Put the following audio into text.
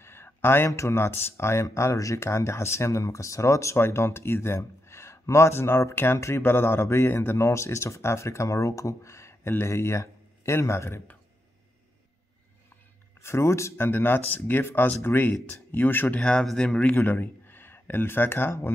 I am to nuts. I am allergic، عندي حساسية من المكسرات، so I don't eat them. نقط is an Arab country، بلد عربية، in the north east of Africa، Morocco، اللي هي المغرب. Fruits and nuts give us great. You should have them regularly. الفاكهة.